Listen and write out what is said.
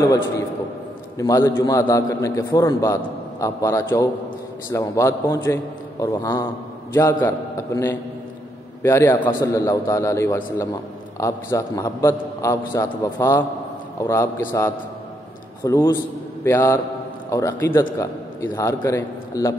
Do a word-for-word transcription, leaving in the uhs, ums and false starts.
अव्वल शरीफ को नमाज़ जुमा अदा करने के फ़ौरन बाद आप पारा चौक इस्लामाबाद पहुँचें और वहाँ जाकर अपने प्यारे आका सल्लल्लाहु ताला अलैहि वसल्लम आपके साथ मोहब्बत, आपके साथ वफ़ा और आपके साथ खुलूस, प्यार और अक़ीदत का इजहार करें। अल्लाह।